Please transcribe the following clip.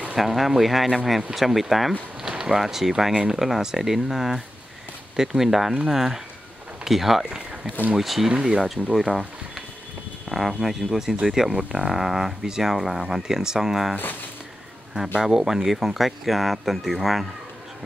Tháng 12 năm 2018 và chỉ vài ngày nữa là sẽ đến Tết Nguyên đán Kỷ Hợi 2019 thì là chúng tôi là hôm nay chúng tôi xin giới thiệu một video là hoàn thiện xong ba bộ bàn ghế phòng khách Tần Thủy Hoàng.